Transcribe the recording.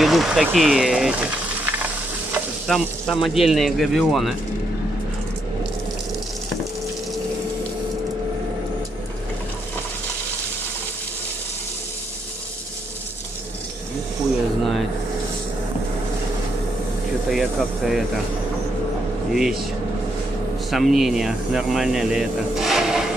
Идут такие эти самодельные габионы. Ну, хуй я знает. Что-то я как-то это весь в сомнениях, нормально ли это.